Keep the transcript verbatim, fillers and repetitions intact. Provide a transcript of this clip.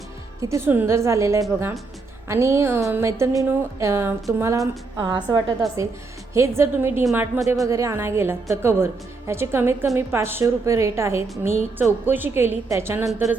किती सुंदर झालेलं आहे बघा. आणि मैत्रिणींनो, तुम्हाला असं वाटत असेल, हेच जर तुम्ही डीमार्टमध्ये वगैरे आणा गेलात तर कवर ह्याचे कमीत कमी पाचशे रुपये रेट आहेत. मी चौकशी केली त्याच्यानंतरच.